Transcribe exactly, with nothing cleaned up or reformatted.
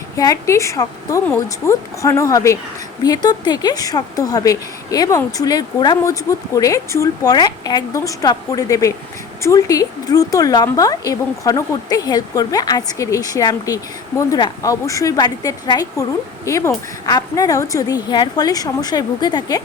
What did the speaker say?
হেয়ারটি শক্ত, মজবুত, ঘন হবে, ভেতর থেকে শক্ত হবে এবং চুলের গোড়া মজবুত করে চুল পড়া একদম স্টপ করে দেবে। চুলটি দ্রুত লম্বা এবং ঘন করতে হেল্প করবে আজকের এই সিরামটি। বন্ধুরা, অবশ্যই বাড়িতে ট্রাই করুন এবং আপনারাও যদি হেয়ার ফলের সমস্যায় ভুগে থাকে।